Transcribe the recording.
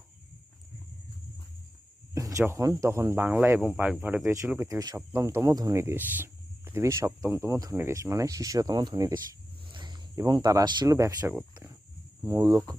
যখন, তখন বাংলা এবং পাক ভারতীয় ছিল পৃথিবীর সপ্তমতম ধনী দেশ, পৃথিবীর সপ্তমতম ধনী দেশ মানে শীর্ষতম ধনী দেশ, এবং তারা আসছিল ব্যবসা করতে। মূল লক্ষ্য।